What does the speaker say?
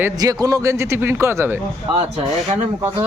যে কোনো গেঞ্জিতে প্রিন্ট করা যাবে। আচ্ছা, এখানে কথা।